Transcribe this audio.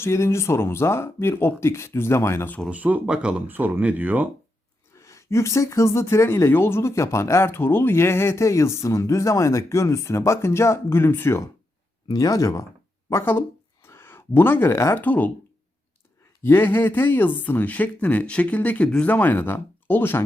7. sorumuza bir optik düzlem ayna sorusu. Bakalım soru ne diyor? Yüksek hızlı tren ile yolculuk yapan Ertuğrul YHT yazısının düzlem aynadaki görüntüsüne bakınca gülümsüyor. Niye acaba? Bakalım. Buna göre Ertuğrul YHT yazısının şeklini şekildeki düzlem aynada oluşan